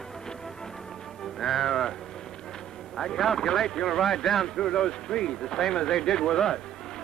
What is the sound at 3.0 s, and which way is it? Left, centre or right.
A man's voice, centre.